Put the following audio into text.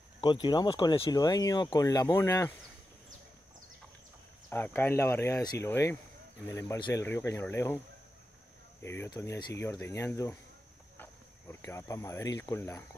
Continuamos con el siloeño, con la mona, acá en la barriada de Siloé, en el embalse del río Cañaveralejo. El Otoniel sigue ordeñando porque va para Madrid con la